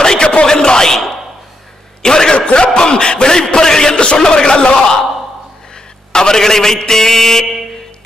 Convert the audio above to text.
படைக்கப் போகின்றாய்? இவர்கள் குழப்பம் விளைப்பவர்கள் என்று சொன்னவர்கள் அல்லவா? அவர்களை வைத்தே.